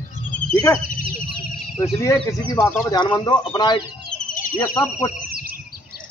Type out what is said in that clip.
ठीक है। तो इसलिए किसी की बातों पर ध्यान मत दो, अपना एक ये सब कुछ।